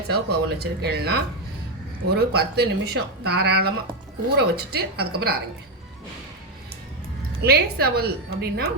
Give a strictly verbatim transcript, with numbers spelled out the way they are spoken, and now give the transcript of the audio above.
சிவப்பு அவல் வச்சுருக்கேன்னா ஒரு பத்து நிமிஷம் தாராளமாக ஊற வச்சுட்டு அதுக்கப்புறம் அரைங்க. லேஸ் அவல் அப்படின்னா.